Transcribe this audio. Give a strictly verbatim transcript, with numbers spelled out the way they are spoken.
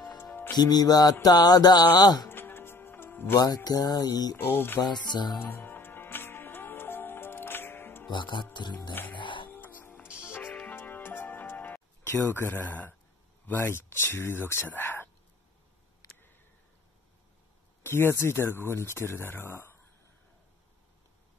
君はただ若いおばさん。わかってるんだよな。今日から Y 中毒者だ。気がついたらここに来てるだろう。